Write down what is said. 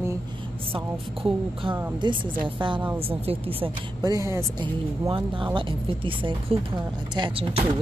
Soft, cool, calm. This is at $5.50, but it has a $1.50 coupon attaching to